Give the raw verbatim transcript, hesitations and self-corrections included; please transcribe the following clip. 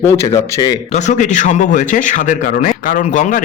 পৌঁছে যাচ্ছে। দর্শক, এটি সম্ভব হয়েছে স্বাদের কারণে, কারণ গঙ্গা।